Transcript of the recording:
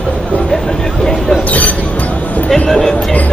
In the new kingdom. In the new kingdom.